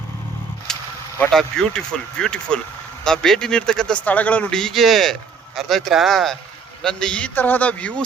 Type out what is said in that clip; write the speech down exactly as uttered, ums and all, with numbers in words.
What a beautiful, beautiful. ನಾವು ಭೇಟಿ ನೀಡ್ತಕ್ಕಂಥ ಸ್ಥಳಗಳು ನೋಡಿ ಹೀಗೆ, ಅರ್ಥ ಆಯ್ತಾ? ನನ್ನ ಈ ತರಹದ ವ್ಯೂ.